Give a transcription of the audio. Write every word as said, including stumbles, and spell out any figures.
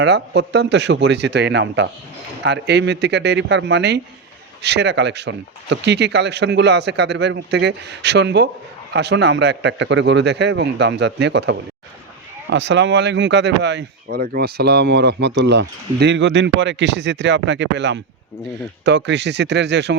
আপনারা অত্যন্ত সুপরিচিত এই নামটা। আর এই মৃত্তিকা ডেয়ারি ফার্ম মানেই সেরা কালেকশন। তো কি কি কালেকশনগুলো আছে কাদের ভাইয়ের মুখ থেকে শুনবো। আসুন আমরা একটা একটা করে গরু দেখাই এবং দামজাত নিয়ে কথা বলি। আসসালামু আলাইকুম কাদের ভাই। ওয়ালাইকুম আসসালাম ও রহমতুল্লাহ। দীর্ঘদিন পরে কৃষিচিত্রে আপনাকে পেলাম। তো কৃষিচিত্রের যে সমস্ত